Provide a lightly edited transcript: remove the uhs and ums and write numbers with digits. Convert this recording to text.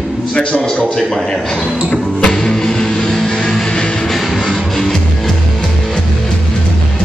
This next song is called Take My Hand.